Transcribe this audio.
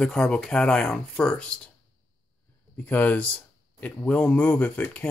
The carbocation first, because it will move if it can.